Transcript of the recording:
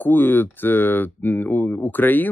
Украину.